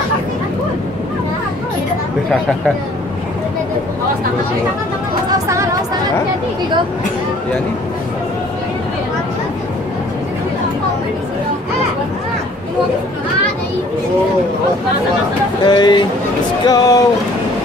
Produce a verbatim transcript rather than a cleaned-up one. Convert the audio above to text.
Awas tangan, tangan, tangan, awas tangan, awas tangan. Hah? Tiga. Ya nih. Okay, let's go.